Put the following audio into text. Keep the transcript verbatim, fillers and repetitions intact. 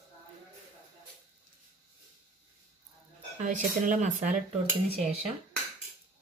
ആവശ്യത്തിനുള്ള മസാല ഇട്ട് കൊടുത്തതിന് ശേഷം.